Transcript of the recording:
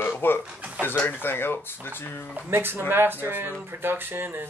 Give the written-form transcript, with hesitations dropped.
What is there anything else that you mixing and mastering, production, and